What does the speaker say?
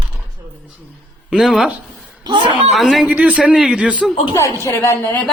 Ne var? Annen gidiyor, sen niye gidiyorsun? O gider bir kere benimle.